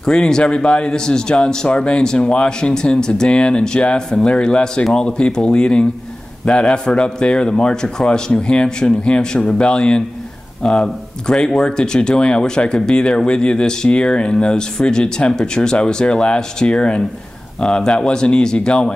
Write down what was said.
Greetings, everybody. This is John Sarbanes in Washington to Dan and Jeff and Larry Lessig and all the people leading that effort up there, the March Across New Hampshire, New Hampshire Rebellion. Great work that you're doing. I wish I could be there with you this year in those frigid temperatures. I was there last year, and that wasn't easy going.